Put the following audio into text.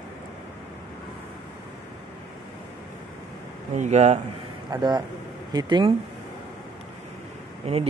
Ini juga ada heating. Ini.